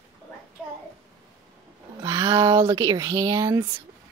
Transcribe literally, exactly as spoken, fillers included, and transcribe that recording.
Wow, look at your hands.